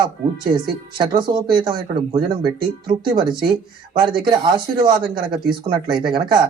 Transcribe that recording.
పూజ చేసి షడ్రసోపేతమైనటువంటి భోజనం పెట్టి తృప్తిపరిచి వారి దగ్గర ఆశీర్వాదం కనుక తీసుకున్నట్లయితే కనుక.